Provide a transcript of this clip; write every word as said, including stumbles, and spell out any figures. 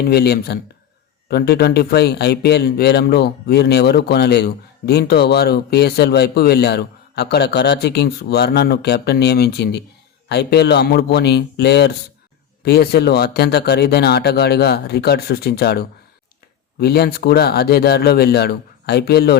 Williamson. Twenty twenty five I P L వేలంలో వీరిని ఎవరూ కొనలేదు. దీంతో వారు పీఎస్ఎల్ వైపు వెళ్లారు. అక్కడ కరాచీ కింగ్స్ వార్నర్ను కెప్టెన్ నియమించింది. ఐపీఎల్లో అమ్ముడుపోని ప్లేయర్స్ పీఎస్ఎల్లో అత్యంత ఖరీదైన ఆటగాడిగా రికార్డు సృష్టించాడు. విలియమ్సన్ కూడా అదే దారిలో వెళ్లాడు. ఐపీఎల్లో.